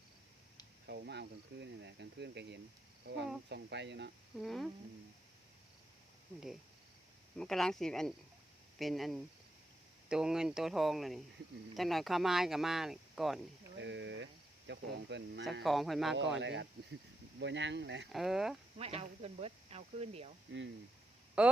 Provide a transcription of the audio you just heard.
เขามาเอากลางคืนนี่แหละกลางคืนก็เห็น เพราะว่ามันส่องไฟอยู่เนาะ นี่เด้ มันกำลังสิอันเป็นอันตัวเงินตัวทองแล้วนี่ จักหน่อยข้าไม้ก็มาก่อน เออ เจ้าของเพิ่นมา เจ้าของเพิ่นมาก่อน บ่ยังแหละ เออ ไม่เอาจนเบิด เอาคืนเดียว เอ